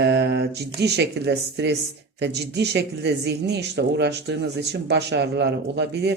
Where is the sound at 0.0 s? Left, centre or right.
Right.